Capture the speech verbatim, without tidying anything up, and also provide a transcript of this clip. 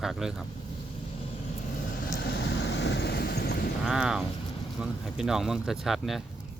คักเลยครับ อ้าวมึงให้พี่น้องมึงชัดๆเนี่ย